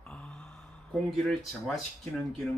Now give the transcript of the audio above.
공기를 정화시키는 기능.